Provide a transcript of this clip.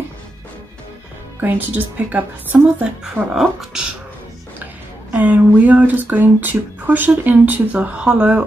I'm going to just pick up some of that product and we are just going to push it into the hollow